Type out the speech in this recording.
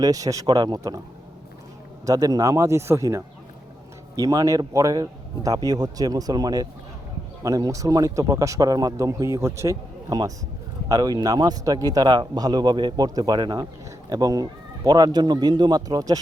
শেষ করার মতো না। যাদের নামাজই সহি না, ইমানের পরের ধাপই হচ্ছে মুসলমানের, মানে মুসলমানিত্ব প্রকাশ করার মাধ্যম হচ্ছে নামাজ। আর ওই নামাজটাকে তারা ভালোভাবে পড়তে পারে না এবং পড়ার জন্য বিন্দুমাত্র চেষ্টা।